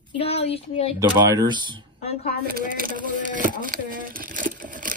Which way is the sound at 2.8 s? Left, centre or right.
Right.